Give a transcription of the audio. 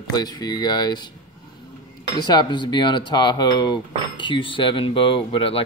Place for you guys. This happens to be on a Tahoe Q7 boat, but like